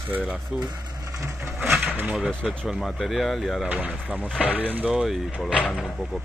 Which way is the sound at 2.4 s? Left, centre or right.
Centre.